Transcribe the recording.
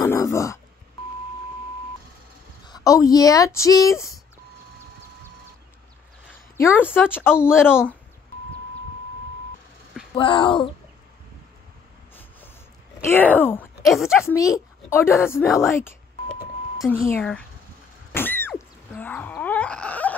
Son of a... Oh yeah, Cheese? You're such a little... Well... Ew! Is it just me? Or does it smell like... in here?